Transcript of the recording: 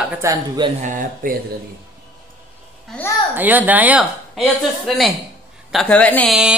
Kecanduan HP ya tadi. Halo. Ayo, dah ayo. Ayo terus rene. Tak gawekne.